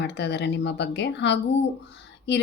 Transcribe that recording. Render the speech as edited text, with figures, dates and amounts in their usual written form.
ಮಾಡ್ತಾ ಇದ್ದಾರೆ ನಿಮ್ಮ ಬಗ್ಗೆ. ಹಾಗೂ ಈ.